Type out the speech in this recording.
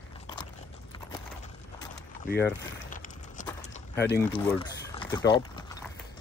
We are heading towards the top.